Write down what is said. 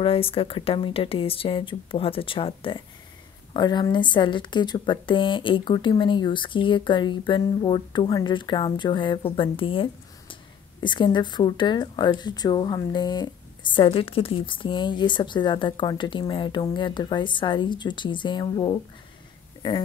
थोड़ा इसका खट्टा मीठा टेस्ट है जो बहुत अच्छा आता है। और हमने सैलड के जो पत्ते हैं, एक गुटी मैंने यूज़ की है, करीबन वो 200 ग्राम जो है वो बनती है। इसके अंदर फ्रूटर और जो हमने सैलड के लीव्स लिए हैं ये सबसे ज़्यादा क्वांटिटी में ऐड होंगे, अदरवाइज़ सारी जो चीज़ें हैं वो।